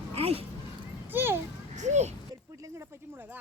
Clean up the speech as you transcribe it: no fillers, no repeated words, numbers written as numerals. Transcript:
വീട്ടിലും കൂടെ പറ്റി മുളകാ.